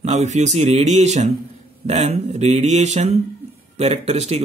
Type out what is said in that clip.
Now if you see radiation, then radiation characteristic